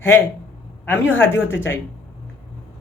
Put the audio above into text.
হ্যাঁ, আমিও হাদি হতে চাই।